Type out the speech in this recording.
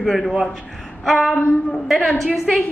Go and watch. Then on Tuesday,